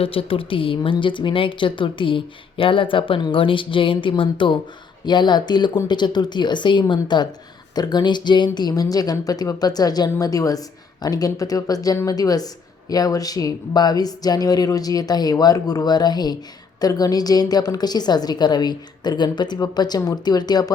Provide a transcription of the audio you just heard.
चतुर्थी म्हणजेच विनायक चतुर्थी, यालाच आपण गणेश जयंती म्हणतो. याला तिलकुट चतुर्थी असेही म्हणतात. तर गणेश जयंती म्हणजे गणपती बाप्पाचा जन्मदिवस आणि गणपती बाप्पाचा जन्मदिवस यावर्षी 22 जानेवारी रोजी येत आहे. वार गुरुवार आहे. तर गणेश जयंती आपण कशी साजरी करावी? तर गणपती बाप्पाच्या मूर्तीवरती आपण.